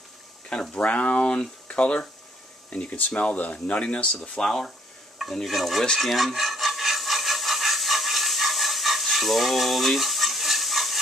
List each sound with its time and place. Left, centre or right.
0.7 s speech: left
4.2 s speech: centre
5.5 s stir: centre
5.9 s wood: centre